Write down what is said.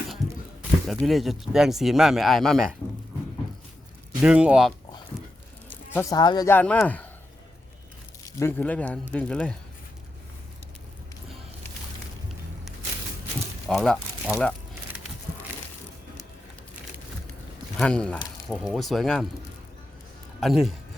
เดี๋ยวพี่เล่จะแย่งซีนมาแม่อายมาแม่ ดึงออก สาวๆอย่าย่านมา ดึงขึ้นเลยพี่อันดึงขึ้นเลย ออกแล้ว ออกแล้ว หั่นล่ะ โอ้โห สวยงาม อันนี้